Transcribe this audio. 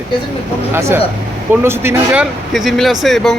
আচ্ছা, 1500 3000 কেজির মিল আছে এবং।